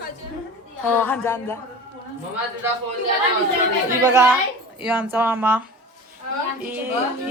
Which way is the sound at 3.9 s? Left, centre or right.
Centre.